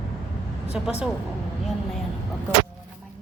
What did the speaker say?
Sa paso. Oh, yan na yan. Pagkawawa naman.